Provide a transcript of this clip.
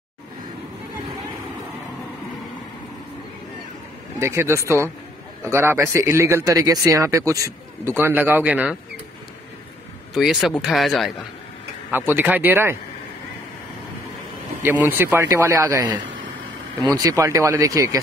देखिए दोस्तों, अगर आप ऐसे इलीगल तरीके से यहाँ पे कुछ दुकान लगाओगे ना तो ये सब उठाया जाएगा। आपको दिखाई दे रहा है, ये म्युनिसिपालिटी वाले आ गए हैं। ये म्युनिसिपालिटी वाले देखिए।